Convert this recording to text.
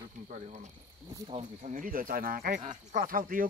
你头你就知嘛，该挂草地。